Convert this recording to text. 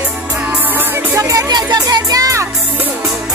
Jogetnya, jogetnya.